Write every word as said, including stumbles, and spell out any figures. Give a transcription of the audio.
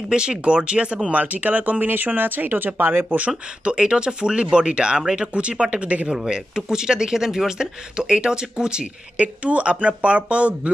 বেশি গর্জিয়াস এবং multi colour combination আছে। এটা হচ্ছে পাড়ের পোর্শন। তো এটা হচ্ছে ফুললি বডিটা। আমরা এটা কুচির পাড়টা একটু দেখে ফেলবো ভাই, একটু কুচিটা দেখিয়ে দেন ভিউয়ার্সদের। তো এটা হচ্ছে কুচি, একটু আপনার পার্পল ব্লু।